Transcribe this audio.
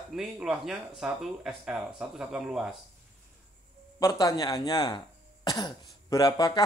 Ini luasnya 1 SL, satu satuan luas. Pertanyaannya, berapakah